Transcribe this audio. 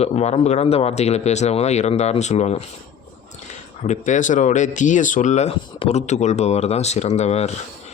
வரம்பு கடந்த வார்த்தைகளை பேசுகிறவங்க தான் இறந்தார்னு சொல்லுவாங்க. அப்படி பேசுகிறவருடைய தீய சொல்ல பொறுத்து கொள்பவர் தான் சிறந்தவர்.